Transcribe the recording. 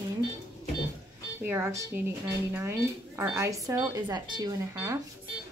We are oxygenating at 99. Our ISO is at 2.5.